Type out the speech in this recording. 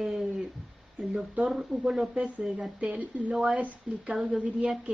El doctor Hugo López Gatell lo ha explicado, yo diría que